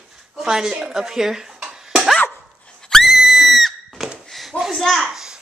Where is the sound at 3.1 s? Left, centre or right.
Centre.